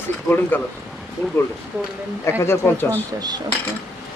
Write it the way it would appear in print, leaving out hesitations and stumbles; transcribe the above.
Golden colour, full golden. Golden. 1050। Okay.